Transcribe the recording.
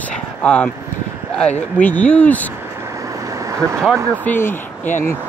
We use cryptography in